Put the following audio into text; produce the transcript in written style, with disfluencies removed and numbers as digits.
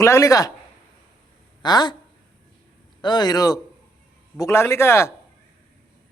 लागली का? हा, अ हिरो, भूक लागली का?